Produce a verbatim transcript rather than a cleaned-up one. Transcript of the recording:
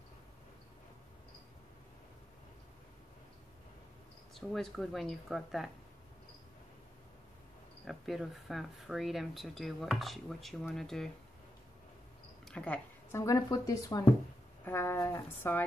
It's always good when you've got that a bit of uh, freedom to do what you, what you want to do. Okay, so I'm going to put this one uh, aside.